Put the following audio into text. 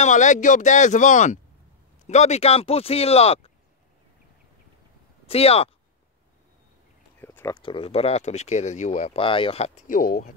A legjobb, de ez van! Gabikám, puszillak! Szia! A traktoros barátom is kérdezi, jó-e a pálya? Hát jó, hát.